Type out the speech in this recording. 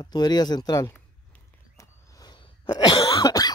Tubería central.